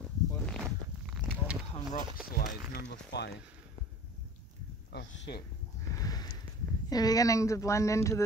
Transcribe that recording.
Oh, I'm rock slide number 5. Oh shit. You're beginning to blend into the